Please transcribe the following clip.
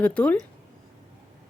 தூள்.